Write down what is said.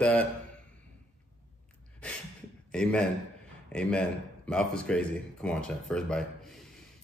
That. Amen. Amen. Mouth is crazy. Come on, chat. First bite.